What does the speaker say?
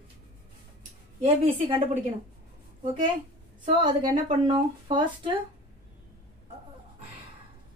ABC கண்டுபிடிக்கணும். Okay, so அதுக்கு என்ன பண்ணணும்? ஃபர்ஸ்ட்டு.